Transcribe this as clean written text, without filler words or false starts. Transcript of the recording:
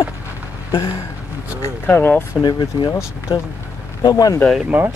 It's cut off and everything else. It doesn't. But one day it might.